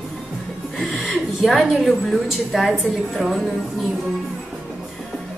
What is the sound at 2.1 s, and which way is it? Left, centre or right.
A woman's voice, centre.